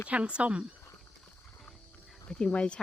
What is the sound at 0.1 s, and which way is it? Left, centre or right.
Speech, right.